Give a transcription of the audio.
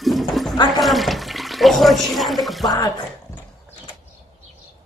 أكرم اخرج، هنا عندك باك.